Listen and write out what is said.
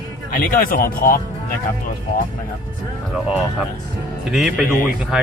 อันนี้ก็เป็นส่วนของ torque นะครับตัว torque นะครับ เราออกครับ ทีนี้ไปดูอีกไฮ